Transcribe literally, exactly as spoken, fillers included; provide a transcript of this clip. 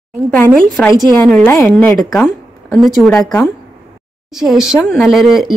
Frying പാനിൽ fry ചെയ്യാനുള്ള എണ്ണ എടുക്കാം, ഒന്ന് ചൂടാക്കാം. ശേഷം നല്ലൊരു